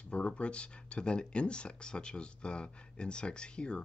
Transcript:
Vertebrates, to then insects, such as the insects here.